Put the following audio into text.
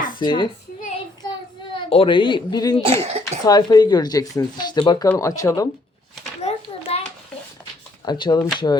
Size egzersiz Orayı birinci sayfayı göreceksiniz işte. Bakalım, açalım. Nasıl belki? Açalım şöyle.